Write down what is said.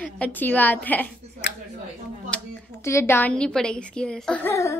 अच्छी बात है, तुझे डांटनी पड़ेगी इसकी वजह से।